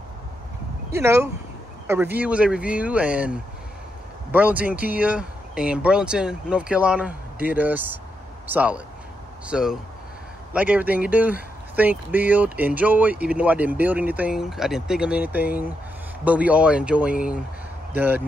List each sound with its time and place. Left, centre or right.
0.9 s speech: centre